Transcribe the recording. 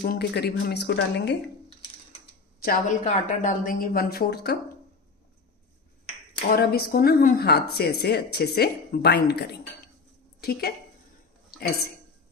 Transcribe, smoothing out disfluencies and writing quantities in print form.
Spoon के करीब हम इसको डालेंगे। चावल का आटा डाल देंगे 1/4 कप। और अब इसको ना हम हाथ से ऐसे अच्छे से बाइंड करेंगे, ठीक है, ऐसे।